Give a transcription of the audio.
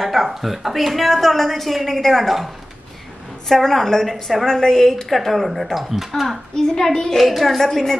കേട്ടോ. അപ്പൊ ഇതിനകത്തുള്ളതെന്ന് വെച്ചിട്ടുണ്ടെങ്കിൽ കണ്ടോ, 7 ആണല്ലോ, 7 അല്ല 8 കട്ടകളുണ്ട് കേട്ടോ. ഇതിന്റെ അടിയിൽ 8 ഉണ്ട്. പിന്നെ.